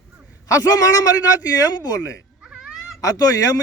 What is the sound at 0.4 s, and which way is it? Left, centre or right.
A man's voice, left.